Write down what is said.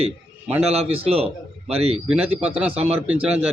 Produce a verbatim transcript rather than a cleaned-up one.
మండల ఆఫీస్లో మరి వినతి పత్రం సమర్పించడం జరిగింది.